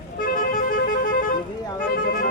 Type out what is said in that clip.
ఇది 55.